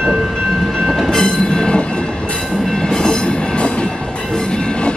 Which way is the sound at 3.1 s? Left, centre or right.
Left.